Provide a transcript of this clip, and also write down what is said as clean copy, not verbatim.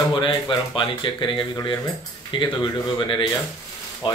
हो रहा है, एक बार हम पानी चेक करेंगे अभी थोड़ी देर में, ठीक है। तो वीडियो पे बने रहिए आप। और।